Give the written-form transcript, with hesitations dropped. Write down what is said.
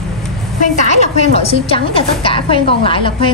Khoen cái là khoen loại sứ trắng và tất cả khoen còn lại là khoen.